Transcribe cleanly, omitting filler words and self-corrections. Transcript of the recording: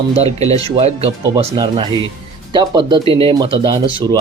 आमदार केल्याशिवाय गप्प बसणार नाही. त्या पद्धतीने मतदान सुरू.